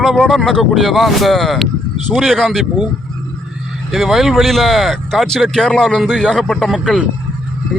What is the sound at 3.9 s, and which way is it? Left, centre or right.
A man's voice, centre.